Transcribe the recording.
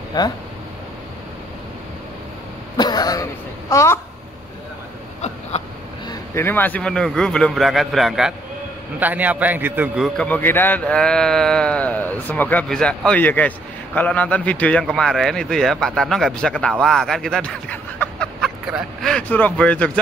Hah? Oh. Ini masih menunggu, belum berangkat-berangkat. Entah ini apa yang ditunggu. Kemungkinan semoga bisa. Oh iya guys, kalau nonton video yang kemarin itu ya, Pak Tarno nggak bisa ketawa kan, kita Surabaya Jogja.